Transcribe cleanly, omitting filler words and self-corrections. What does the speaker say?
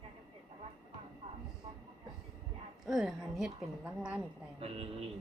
การเกษตรจากลาดกระบังค่ะปัจจุบันทำงานเป็น PR เออหันเฮ็ดเป็นล้านๆนี่ก็ได้ มัน